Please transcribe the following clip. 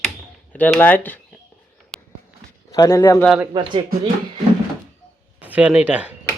এটা light. Finally আমরা আরেকবার চেক করি ফ্যান এটা।